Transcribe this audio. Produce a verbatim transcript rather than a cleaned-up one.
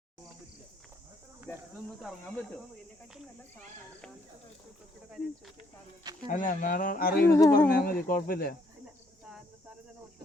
Just ഒന്ന് കറങ്ങാൻ പറ്റുമോ? അല്ല മാഡം, അറിയുന്നത് പറഞ്ഞാൽ മതി, കുഴപ്പമില്ല.